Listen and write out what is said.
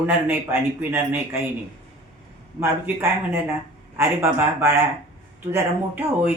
जेवणार नाही, पाणी पिणार नाही, काही नाही. मारुती काय म्हणाला, अरे बाबा बाळा, तू जरा मोठा होय.